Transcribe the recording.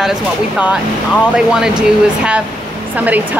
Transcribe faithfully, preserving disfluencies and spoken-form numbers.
That is what we thought. All they want to do is have somebody tell.